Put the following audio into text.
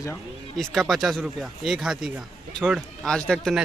जाओ। इसका 50 रुपया एक हाथी का। छोड़, आज तक तो।